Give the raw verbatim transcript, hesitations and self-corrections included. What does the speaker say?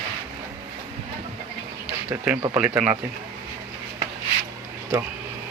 Ito, ito yung papalitan natin. Ito.